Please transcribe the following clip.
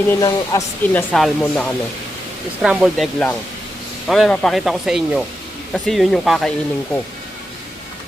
Ng as in na salmon na ano, scrambled egg lang. Mamaya papakita ko sa inyo kasi yun yung kakainin ko.